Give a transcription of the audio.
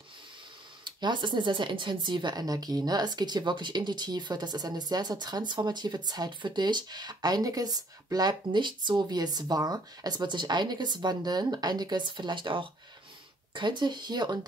Ja, es ist eine sehr, sehr intensive Energie, ne? Es geht hier wirklich in die Tiefe. Das ist eine sehr, sehr transformative Zeit für dich. Einiges bleibt nicht so, wie es war. Es wird sich einiges wandeln. Einiges vielleicht auch könnte hier und